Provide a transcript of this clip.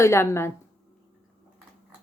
Söylenmen.